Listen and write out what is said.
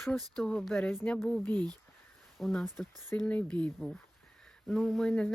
6 березня був бій. У нас тут сильний бій був. Ну, ми не